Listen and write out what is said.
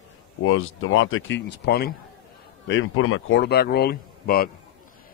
Was Devontae Keaton's punting. They even put him at quarterback, Rolly, but.